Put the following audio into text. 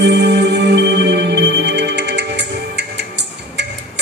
(no speech)